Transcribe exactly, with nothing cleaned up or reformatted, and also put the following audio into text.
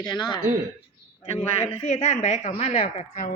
แต่เนาะ เออ จังหวะ เอฟซีทางใดเข้ามาแล้วก็เข้า